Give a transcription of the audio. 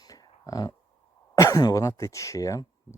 Вона тече.